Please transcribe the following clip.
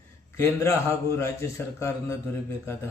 ಕೇಂದ್ರ ಹಾಗೂ ರಾಜ್ಯ ಸರ್ಕಾರದಿಂದ ದೊರೆಯಬೇಕಾದ.